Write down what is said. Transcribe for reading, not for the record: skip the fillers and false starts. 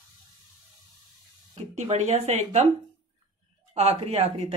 कितनी बढ़िया से एकदम आखिरी आखिरी तक।